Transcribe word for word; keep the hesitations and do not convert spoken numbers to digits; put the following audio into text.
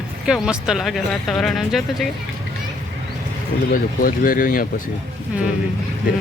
કેવું મસ્ત લાગે વાતાવરણ એમ જતો છે. ઓલી બાજુ કોઝવે રહ્યો અહીંયા પછી. હમ.